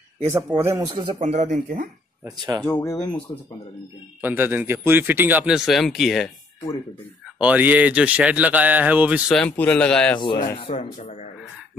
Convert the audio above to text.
ये सब पौधे मुश्किल से 15 दिन के हैं। अच्छा। जो उगे हुए मुश्किल से 15 दिन के हैं। 15 दिन के। पूरी फिटिंग आपने स्वयं की है? पूरी फिटिंग। और ये जो शेड लगाया है वो भी स्वयं पूरा लगाया हुआ है? स्वयं का लगाया हुआ है।